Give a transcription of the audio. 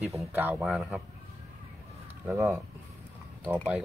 ที่ผมกล่าวมานะครับ แล้วก็ ต่อไป